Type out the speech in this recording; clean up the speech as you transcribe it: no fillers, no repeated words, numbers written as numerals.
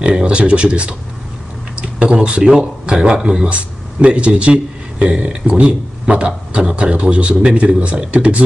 私の助手ですと。で、この薬を彼は飲みます。で、1日後にまた彼が登場するんで見ててくださいって言って、ず